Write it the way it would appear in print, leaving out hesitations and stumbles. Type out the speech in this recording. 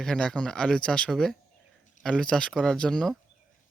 এখানে এখন আলু চাষ হবে। আলু চাষ করার জন্য।